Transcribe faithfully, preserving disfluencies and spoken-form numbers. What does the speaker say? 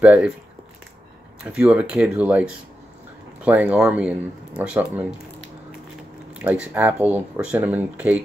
Bet if, if you have a kid who likes playing army and or something and likes apple or cinnamon cake.